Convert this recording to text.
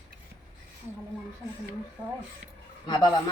ভালো মানুষের মতো মানুষ হয়। মা বাবা।